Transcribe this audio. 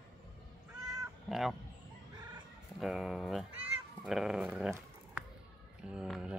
Meow.